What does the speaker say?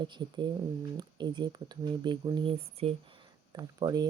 খেতে। এই যে প্রথমে বেগুনি এসছে, তারপরে।